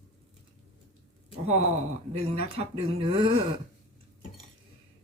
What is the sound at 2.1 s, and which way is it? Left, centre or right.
Speech, right.